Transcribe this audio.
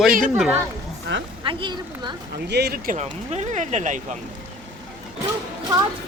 இருந்துரும். அங்கேயே இருப்போமா? அங்கேயே இருக்கலாம். நல்ல லைஃப் அங்கே.